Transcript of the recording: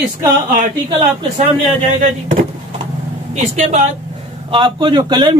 इसका आर्टिकल आपके सामने आ जाएगा जी। इसके बाद आपको जो कलर।